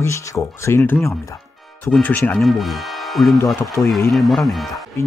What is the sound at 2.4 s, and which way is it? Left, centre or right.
Speech, centre.